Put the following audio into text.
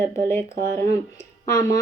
దెబ్బలే కారణం. ఆ.